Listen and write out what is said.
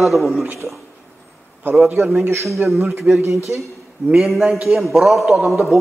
Edi bu mulkni. Parvardigor menga shunday mulk berginki, mendan keyin birorta odamda.